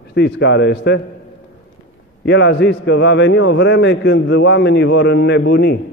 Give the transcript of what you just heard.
Știți care este? El a zis că va veni o vreme când oamenii vor înnebuni.